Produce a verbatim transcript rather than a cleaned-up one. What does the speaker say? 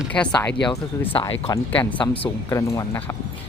แค่สายเดียวก็คือสายขอนแก่นซำสูงกระนวนนะครับ